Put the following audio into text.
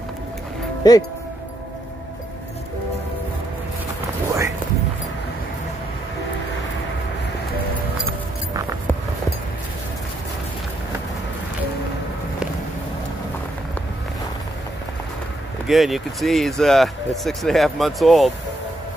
Hey. Boy. Again, you can see he's at 6.5 months old.